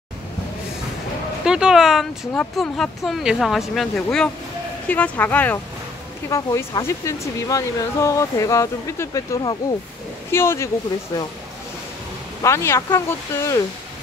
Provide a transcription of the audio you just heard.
똘똘한 중하품, 하품 예상하시면 되고요. 키가 작아요. 키가 거의 40cm 미만이면서 대가 좀 삐뚤빼뚤하고 휘어지고 그랬어요. 많이 약한 것들.